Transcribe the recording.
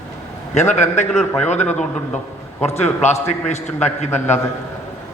എന്നിട്ട് എന്തെങ്കിലും ഒരു പ്രയോജനം അതുകൊണ്ടുണ്ടോ? കുറച്ച് പ്ലാസ്റ്റിക് വേസ്റ്റ് ഉണ്ടാക്കി എന്നല്ലാതെ.